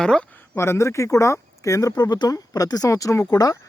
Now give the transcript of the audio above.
వారందరికీ కూడా కేంద్ర ప్రభుత్వం ప్రతి సంవత్సరము కూడా